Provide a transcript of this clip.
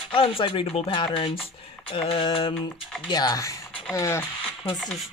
On-site readable patterns. Yeah. Let's just.